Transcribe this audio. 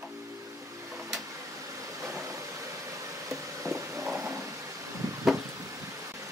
(no speech)